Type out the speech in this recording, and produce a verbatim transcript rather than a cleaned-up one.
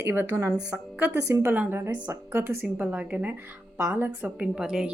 ಇವತ್ತು ನಾನು ಸಖತ್ತು ಸಿಂಪಲ್ ಅಂದರೆ ಸಖತ್ತು ಸಿಂಪಲ್ ಆಗೇ ಪಾಲಕ್ ಸೊಪ್ಪಿನ ಪಲ್ಯ.